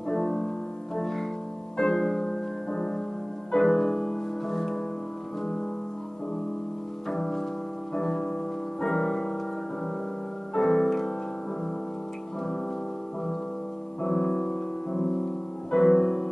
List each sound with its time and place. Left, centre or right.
0.1 s music: centre
7.1 s piano: centre
7.9 s music: centre
10.5 s music: centre
14.0 s music: centre